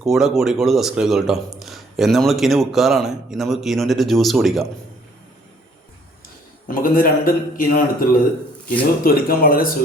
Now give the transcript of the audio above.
കൂടെ കൂടിക്കോളൂ, സബ്സ്ക്രൈബ് ചെയ്തോളൂ കേട്ടോ. എന്ന് നമ്മൾ കിനു വിൽക്കാറാണ്. ഇന്ന് നമുക്ക് കിനുവിന്റെ ഒരു ജ്യൂസ് കുടിക്കാം. നമുക്കിന്ന് രണ്ട് കിനു എടുത്തുള്ളത്. കിനു തൊലിക്കാൻ വളരെ.